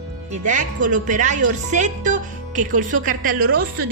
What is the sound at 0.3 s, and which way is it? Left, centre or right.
Speech, centre.